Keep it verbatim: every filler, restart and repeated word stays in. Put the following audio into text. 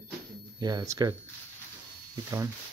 Yeah, it's good. Keep going.